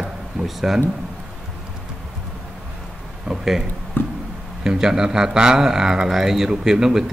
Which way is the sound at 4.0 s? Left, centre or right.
Left.